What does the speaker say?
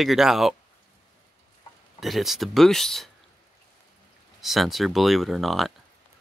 Figured out that it's the boost sensor, believe it or not.